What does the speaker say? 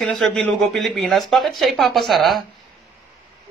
Sinaserve ni Lugaw Pilipinas, bakit siya ipapasara?